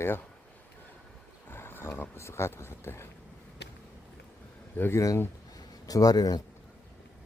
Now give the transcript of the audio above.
관광버스가 5대. 여기는 주말에는.